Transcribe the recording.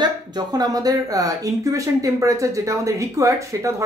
যখন আমাদের incubation temperature যেটা আমাদের রিকোয়ার্ড সেটা ধরা।